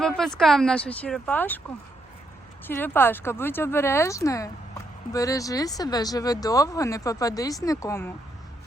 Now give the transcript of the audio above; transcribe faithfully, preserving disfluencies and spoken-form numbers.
Випускаємо нашу черепашку. Черепашка, будь обережною. Бережи себе, живи довго, не попадись нікому.